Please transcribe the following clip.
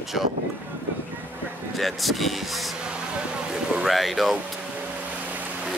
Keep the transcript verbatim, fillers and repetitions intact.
Junk, jet skis, you go ride out.